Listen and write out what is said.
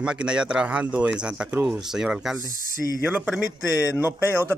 Máquina ya trabajando en Santa Cruz, señor alcalde. Si Dios lo permite, no pega otra.